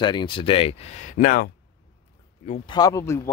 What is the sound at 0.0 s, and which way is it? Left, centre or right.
Speech, centre.